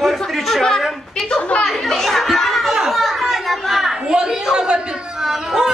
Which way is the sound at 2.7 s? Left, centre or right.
Centre.